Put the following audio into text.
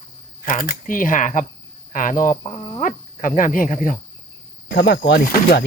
สาม สี่ ห้าครับ ห้าหน่อ ป๊าด ครับ งามแฮงครับพี่น้อง ครับ มาก่อนี่สุดยอด